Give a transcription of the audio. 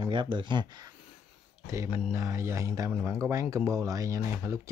Em ghép được ha. Thì mình giờ hiện tại mình vẫn có bán combo lại nha anh em. Lúc.